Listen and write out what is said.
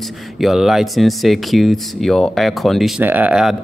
your lighting circuits, your air conditioner,